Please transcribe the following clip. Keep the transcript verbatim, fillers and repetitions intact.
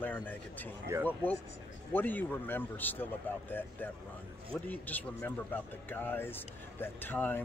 Larrañaga team. Yeah. What, what, what do you remember still about that, that run? What do you just remember about the guys, that time?